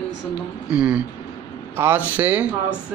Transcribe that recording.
आज से।